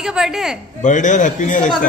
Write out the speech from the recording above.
का बर्थडे है, बर्थडे और happy new year एक साथ।